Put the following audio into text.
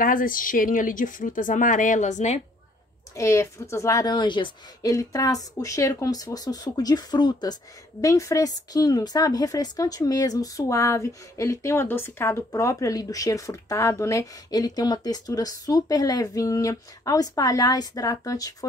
Traz esse cheirinho ali de frutas amarelas, né? Frutas laranjas, ele traz o cheiro como se fosse um suco de frutas, bem fresquinho, sabe? Refrescante mesmo, suave. Ele tem um adocicado próprio ali do cheiro frutado, né? Ele tem uma textura super levinha. Ao espalhar esse hidratante foi